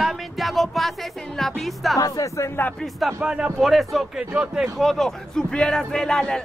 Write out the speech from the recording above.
Solamente hago pases en la pista. Pases en la pista, pana, por eso que yo te jodo. Supieras de la